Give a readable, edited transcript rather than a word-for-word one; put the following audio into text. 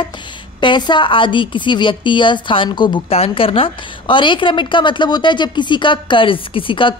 पैसा आदि किसी व्यक्ति या स्थान को भुगतान करना। और एक रेमिट का मतलब होता है जब किसी का कर्ज।